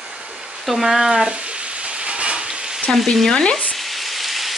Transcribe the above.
Tomar champiñones.